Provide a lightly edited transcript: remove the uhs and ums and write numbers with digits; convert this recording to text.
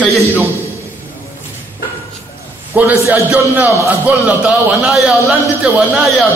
Yehi ɗon. Kono si a jonnaama, a gollataa, wanaa yaa lanndite, wanaa yaa.